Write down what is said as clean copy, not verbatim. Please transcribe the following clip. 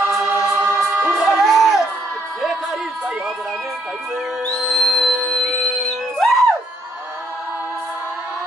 Ekariisa yabura n'entaiwe.